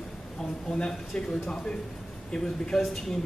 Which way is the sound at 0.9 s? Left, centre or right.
Centre.